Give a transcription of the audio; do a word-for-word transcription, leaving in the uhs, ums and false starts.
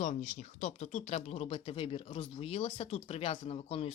Зовнішніх. Тобто тут треба було робити вибір, роздвоїлося, тут прив'язана, виконую.